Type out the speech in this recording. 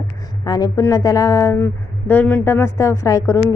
आणि पुन्हा त्याला 2 मिनटं मस्त फ्राय करून.